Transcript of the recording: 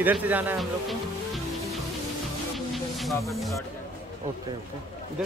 इधर से जाना है हम लोग को। वापस लौट जाना। ओके ओके, इधर।